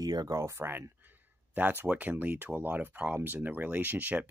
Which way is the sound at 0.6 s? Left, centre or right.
Right.